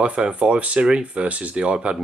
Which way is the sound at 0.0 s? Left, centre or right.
Centre.